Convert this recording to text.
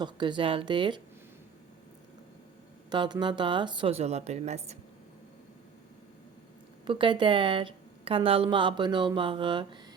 Çox gözəldir. Dadına da söz ola bilməz. Bu qədər. Kanalıma abunə olmağı,